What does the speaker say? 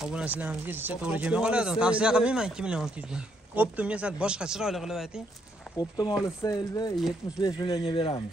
Obunachilarimizga jicha to'g'ri kelmay qoladi. Tavsiya qilmayman 2 million 600 dan. Оптом ga sal boshqa chiroyli qilib ayting. Оптом olishsa, Elbek, 75 millionga beramiz.